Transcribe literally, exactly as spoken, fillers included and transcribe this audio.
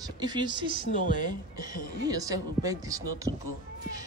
So if you see snow, eh, you yourself will beg the snow to go.